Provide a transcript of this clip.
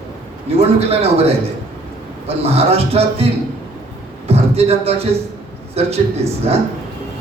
निवडणुकीला नाही उभे राहिले, पण महाराष्ट्रातील भारतीय जनताचे सरचिटणीस. हा.